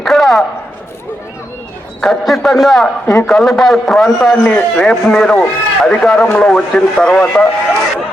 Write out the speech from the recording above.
ఇక్కడ ఖచ్చితంగా ఈ కల్లుబావి ప్రాంతాన్ని రేపు మీరు అధికారంలో వచ్చిన తర్వాత.